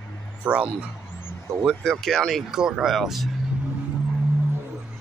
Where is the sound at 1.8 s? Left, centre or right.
Centre.